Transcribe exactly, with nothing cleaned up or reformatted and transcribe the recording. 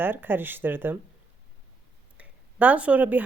Karıştırdım. Daha sonra bir